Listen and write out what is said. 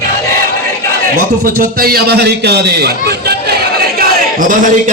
வக்ஃப் சொத்தை அபகரிக்காதே. அபகரிக்க.